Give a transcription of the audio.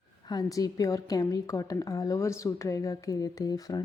ہاں جی، pure cambric cotton all over suit رہے گا۔ گھیرے تے فرنٹ۔